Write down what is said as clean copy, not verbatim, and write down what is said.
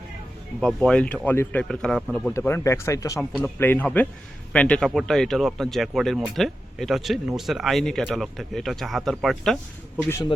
বা boiled olive টাইপের colour আপনারা বলতে পারেন। ব্যাক সাইডটা সম্পূর্ণ প্লেন হবে। প্যান্টের কাপড়টা এটারও আপনার জ্যাকওয়ার্ডের মধ্যে। এটা হচ্ছে নুরসের আইনি ক্যাটালগ থেকে। এটা হচ্ছে হাতার পার্টটা, খুবই সুন্দর।